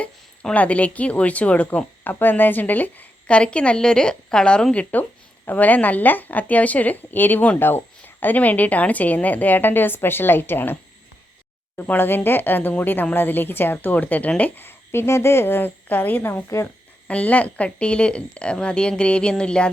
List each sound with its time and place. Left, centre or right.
0.5 s a woman's voice: left
2.0 s a woman's voice: left
11.8 s a woman's voice: left; by 19.7 s centre